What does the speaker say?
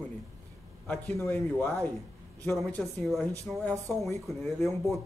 Aqui no MUI, geralmente assim, a gente não é só um ícone, ele é um botão.